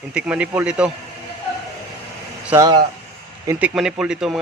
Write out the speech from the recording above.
Intake manifold ito. Sa intake manifold ito mga